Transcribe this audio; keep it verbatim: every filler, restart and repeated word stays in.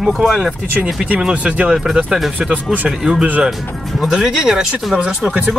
Буквально в течение пяти минут все сделали, предоставили, все это скушали и убежали. Но заведение рассчитано на возрастную категорию.